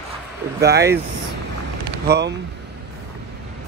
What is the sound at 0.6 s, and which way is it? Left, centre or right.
Speech, right.